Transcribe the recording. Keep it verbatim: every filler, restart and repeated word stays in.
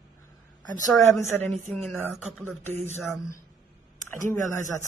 I'm sorry I haven't said anything in a couple of days. Um, I didn't realize that.